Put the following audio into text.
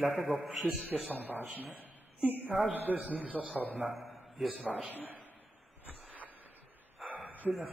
Dlatego wszystkie są ważne i każde z nich z osobna jest ważne. Tyle.